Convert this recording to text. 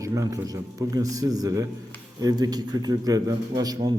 Ercüment Hoca. Bugün sizlere evdeki kötülüklerden ulaşmanın